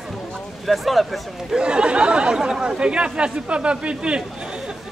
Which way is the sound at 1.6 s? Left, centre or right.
Centre.